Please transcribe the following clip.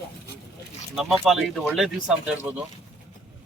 ನಮ್ಮ ಪಾಲಿಗೆ ಇದು ಒಳ್ಳೆ ದಿವಸ ಅಂತ ಹೇಳ್ಬೋದು.